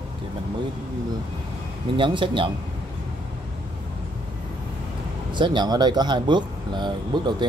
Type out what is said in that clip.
Thì mình mới nhấn xác nhận. Xác nhận ở đây có hai bước, là bước đầu tiên.